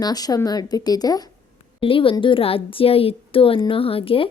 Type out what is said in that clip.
ನಾಶ ಮಾಡಿಬಿಟ್ಟಿದೆ. ಅಲ್ಲಿ ಒಂದು ರಾಜ್ಯ ಇತ್ತು ಅನ್ನೋ ಹಾಗೆ.